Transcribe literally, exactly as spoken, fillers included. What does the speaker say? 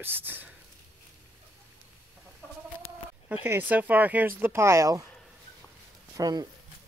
Okay, so far here's the pile from